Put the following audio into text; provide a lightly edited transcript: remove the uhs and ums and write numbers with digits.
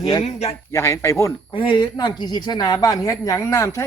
หิน อย่าให้มันไปพุ่น ไปให้น้ำขี้สีกใส่หน้าบ้านเฮ็ดหยังน้ำใช้